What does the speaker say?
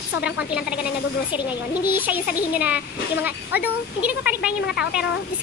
Sobrang konti lang talaga na nag-grocery ngayon. Hindi siya yung sabihin nyo na yung mga, although hindi nagpa-panic buying yung mga tao, pero